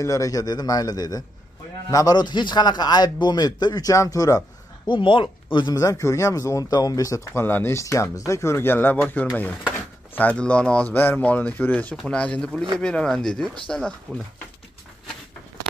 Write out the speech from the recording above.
Elyor aka dedi, mayli dedi. Наоборот, hech qanaqa ayb bo'lmaydi-da, 3 ham 4 ham. Bu mol o'zimiz ham ko'rganmiz, 10 ta 15 ta tuqqanlarni eshitganmiz-da, ko'rganlar bor, ko'rmagan. Saydullohni hozir bir molini ko'raychi, xunajinni puliga beraman dedi-yu, qishtala buni.